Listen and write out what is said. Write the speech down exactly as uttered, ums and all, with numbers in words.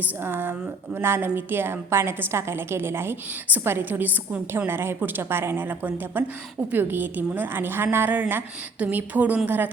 नाणं मी ते पाण्यातच टाकायला केलेलं आहे. सुपारी थोडी सुकून ठेवणार आहे, पुढच्या पारायणाला कोणत्या पण उपयोगी येते म्हणून. आणि हा नारळ ना तुम्ही फोडून घरात.